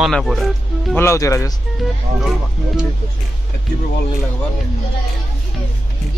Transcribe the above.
ନା ପୁରା ଭଲ ଲାଗୁଛେ ରାଜେଶ? ହଁ, ଠିକ୍ ଅଛି। ଏତ୍କି ବି ଭଲ୍ ନାଇଁ ଲାଗବାର୍।